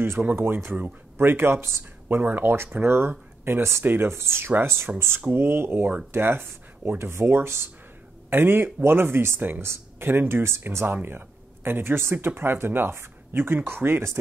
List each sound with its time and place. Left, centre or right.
0.0 s speech: right